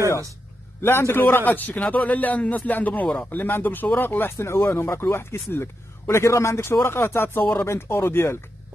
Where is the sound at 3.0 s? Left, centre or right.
Centre.